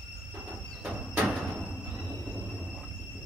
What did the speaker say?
(no speech)